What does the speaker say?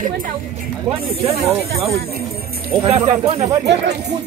Kwani tena? Ukasakwana bali.